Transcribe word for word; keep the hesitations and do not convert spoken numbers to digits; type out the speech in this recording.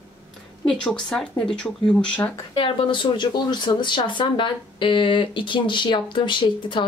Ne çok sert ne de çok yumuşak. Eğer bana soracak olursanız şahsen ben e, ikinci yaptığım şekli tavsiye